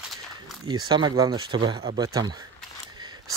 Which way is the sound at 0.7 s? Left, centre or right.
Centre.